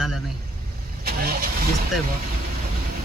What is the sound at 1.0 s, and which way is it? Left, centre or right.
Speech, right.